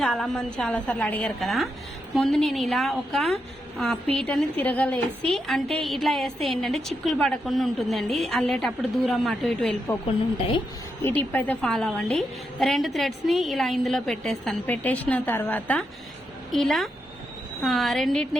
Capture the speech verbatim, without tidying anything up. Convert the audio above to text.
చాలామంది చాలాసార్లు అడిగారు కదా. ముందు నేను ఇలా ఒక పీటని తిరగలేసి, అంటే ఇట్లా వేస్తే ఏంటంటే చిక్కులు పడకుండా ఉంటుందండి. అల్లేటప్పుడు దూరం అటు ఇటు వెళ్ళిపోకుండా ఉంటాయి. ఈ టిప్ అయితే ఫాలో అవ్వండి. రెండు థ్రెడ్స్ని ఇలా ఇందులో పెట్టేస్తాను. పెట్టేసిన తర్వాత ఇలా రెండింటిని.